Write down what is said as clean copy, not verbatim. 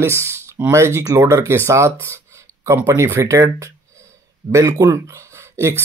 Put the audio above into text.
Magic loader के साथ company fitted, बिल्कुल एक।